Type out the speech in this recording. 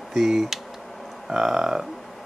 The